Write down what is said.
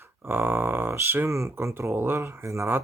Шим контролер, генератор.